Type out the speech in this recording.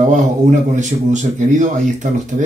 Trabajo o una conexión con un ser querido, ahí están los teléfonos.